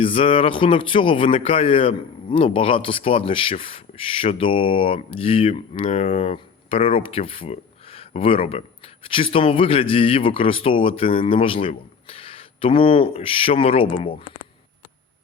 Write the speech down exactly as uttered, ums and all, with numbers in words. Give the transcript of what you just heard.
За рахунок цього виникає, ну, багато складнощів щодо її е, переробки в вироби. В чистому вигляді її використовувати неможливо. Тому що ми робимо?